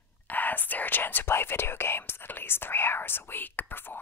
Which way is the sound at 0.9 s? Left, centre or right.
Left.